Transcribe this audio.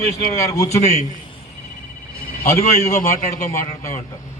Commissioner గారు కూర్చుని అదిగో ఇదిగో మాట్లాడతాం మాట్లాడతాం అంటారు.